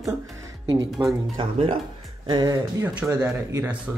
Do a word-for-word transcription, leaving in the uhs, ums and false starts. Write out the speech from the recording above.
Quindi bagno in camera. Eh, vi faccio vedere il resto.